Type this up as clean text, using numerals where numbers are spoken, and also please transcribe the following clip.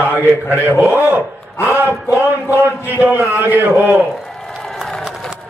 आगे खड़े हो, आप कौन कौन चीजों में आगे हो।